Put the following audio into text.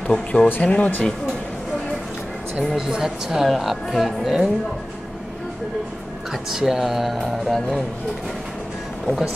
도쿄 센노지 사찰 앞에 있는 가치야라는 돈가스.